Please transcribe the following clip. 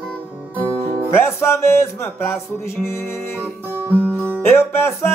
Peço a mesma pra surgir, eu peço.